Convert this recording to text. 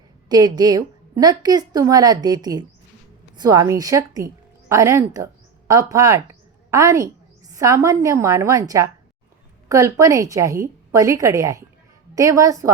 ते देव नक्कीच तुम्हाला देतील. स्वामी शक्ती अनंत, अफाट आणि सामान्य मानवांच्या कल्पनेच्याही पलीकडे आहे. तेव्हा.